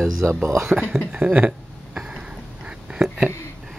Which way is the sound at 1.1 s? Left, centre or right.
Right.